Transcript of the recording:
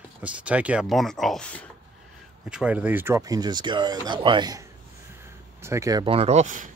is to take our bonnet off. Which way do these drop hinges go? That way. Take our bonnet off.